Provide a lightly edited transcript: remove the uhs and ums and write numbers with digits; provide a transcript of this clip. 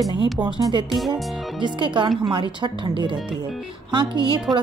नहीं पहुंचने देती है, जिसके कारण हमारी छत ठंडी रहती है। हाँ कि ये थोड़ा।